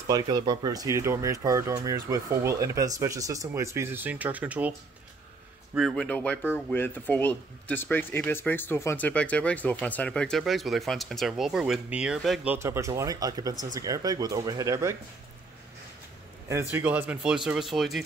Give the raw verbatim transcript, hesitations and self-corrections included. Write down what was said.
Body color bumpers, heated door mirrors, power door mirrors with four-wheel independent suspension system with speed sustain traction control, rear window wiper with four-wheel disc brakes, A B S brakes, dual front airbags, airbags, dual front side airbags, airbags with a front and side roll bar with knee airbag, low temperature warning, occupant sensing airbag with overhead airbag. And this vehicle has been fully serviced, fully detailed.